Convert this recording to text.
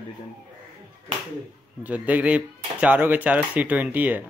जो देख रही चारों के चारों C20 है।